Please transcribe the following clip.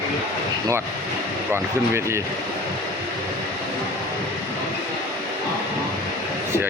นวดก่อนขึ้นเวที เสีย